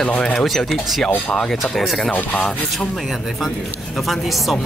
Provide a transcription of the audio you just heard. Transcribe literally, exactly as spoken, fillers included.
食落去係好似有啲似牛扒嘅質地，食緊牛扒。你聰明，人哋分有翻啲餸。